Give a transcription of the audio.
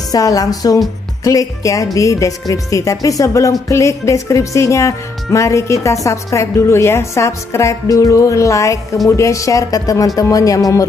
Bisa langsung klik ya di deskripsi. Tapi sebelum klik deskripsinya, mari kita subscribe dulu ya. Subscribe dulu, like, kemudian share ke teman-teman yang.